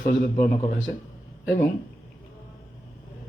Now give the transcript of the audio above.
ফজিলত বর্ণনা করা হয়েছে এবং।